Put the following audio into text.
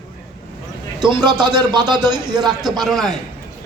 তোমরা তাদের বাধা দিয়ে রাখতে পারো নাই।